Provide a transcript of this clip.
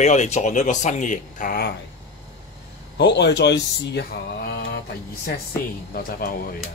俾我哋撞咗一個新嘅形態。好，我哋再試下第二 set 先，等我執翻好佢啊。